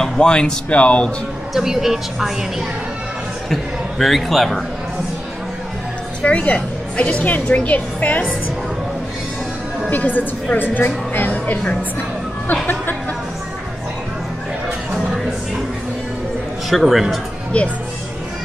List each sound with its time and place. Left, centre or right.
0.0 s speech: centre
1.5 s a woman's voice: centre
4.0 s a woman's voice: centre
6.2 s a woman's voice: left
9.8 s a woman's voice: left
16.7 s a woman's voice: centre